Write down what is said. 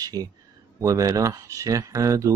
وملحش حدود.